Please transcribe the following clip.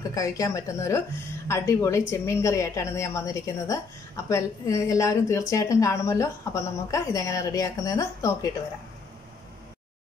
കഴിക്കാൻ പറ്റുന്നൊരു അടിപൊളി ചെമ്മീൻ കറിയായിട്ടാണ് ഇന്ന് ഞാൻ വന്നിരിക്കുന്നത്. അപ്പോൾ എല്ലാവരും തീർച്ചയായിട്ടും കാണുമല്ലോ. അപ്പോൾ നമുക്ക് ഇതെങ്ങനെ റെഡിയാക്കുന്നതെന്ന് നോക്കിയിട്ട് വരാം.